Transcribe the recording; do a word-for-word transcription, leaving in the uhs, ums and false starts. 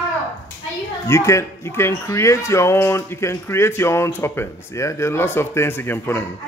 You can you can create your own you can create your own toppings. Yeah, there are lots of things you can put in.